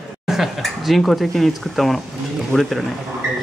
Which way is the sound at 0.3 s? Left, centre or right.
Centre.